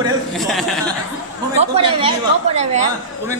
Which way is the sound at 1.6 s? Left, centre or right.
Centre.